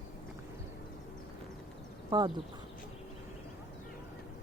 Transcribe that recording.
Падуб.